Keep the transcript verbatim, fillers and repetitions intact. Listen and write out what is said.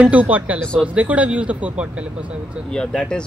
Two pot calipers. So they could have used the four pot calipers, I would say. Yeah, that is.